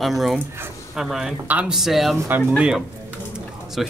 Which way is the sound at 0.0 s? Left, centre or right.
Centre.